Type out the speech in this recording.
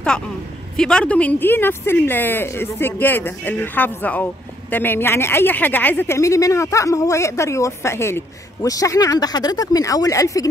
طقم في برضو من دي نفس السجادة الحافظة. تمام. يعني اي حاجة عايزه تعملي منها طقم هو يقدر يوفقها لك. والشحن عند حضرتك من أول 1000 جنيه.